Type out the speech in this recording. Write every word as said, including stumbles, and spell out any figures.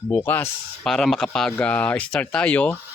Bukas para makapag-start tayo.